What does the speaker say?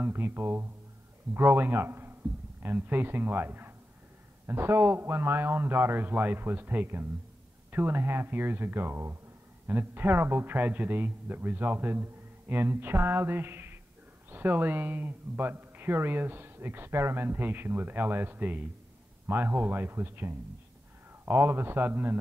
People growing up and facing life. And so when my own daughter's life was taken 2.5 years ago in a terrible tragedy that resulted in childish, silly, but curious experimentation with LSD, my whole life was changed. All of a sudden, in